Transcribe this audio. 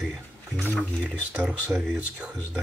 Книги или старых советских изданий.